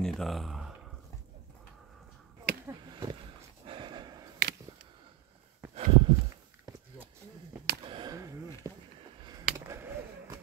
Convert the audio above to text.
입니다.